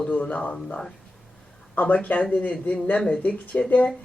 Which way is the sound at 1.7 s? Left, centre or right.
Left.